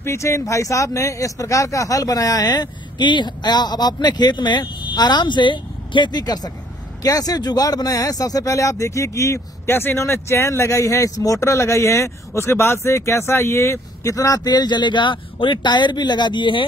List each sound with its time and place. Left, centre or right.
0.0 s speech: left